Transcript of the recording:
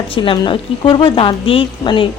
পারছিলাম না, কী করবো, দাঁত দিয়েই মানে।